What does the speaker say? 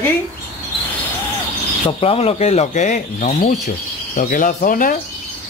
Aquí soplamos lo que es, no mucho, lo que es la zona.